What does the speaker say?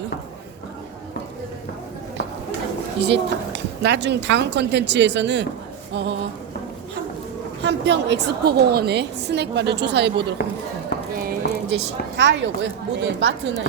이제 나중 다음 컨텐츠에서는 함평 엑스포 공원의 스낵바를 조사해 보도록 하겠습니다. 예. 이제 다 하려고요. 모든 마트나.